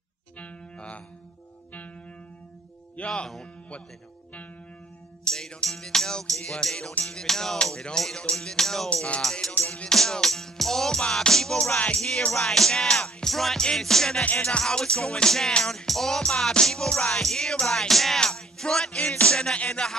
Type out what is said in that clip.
Yo. What they know. They don't even know, kid. What? They don't even know. They don't even know, kid. They don't even know. All my people right here, right now. Front and center, and how it's going down. All my people right here, right now. Front and center, and how.